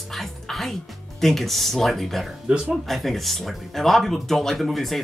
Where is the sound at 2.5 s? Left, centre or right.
Right.